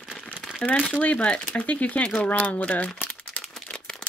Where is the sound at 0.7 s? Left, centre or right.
Left.